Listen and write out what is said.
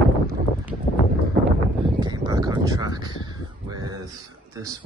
Getting back on track with this.